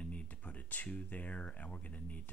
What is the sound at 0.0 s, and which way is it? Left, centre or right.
Speech, left.